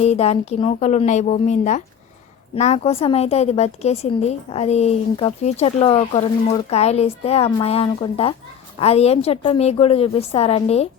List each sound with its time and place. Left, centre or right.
0.0 s a woman's voice: left